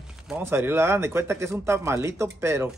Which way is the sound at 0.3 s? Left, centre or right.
Centre.